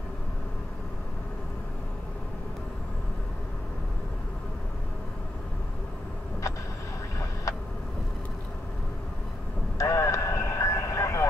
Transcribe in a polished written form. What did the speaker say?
And two more.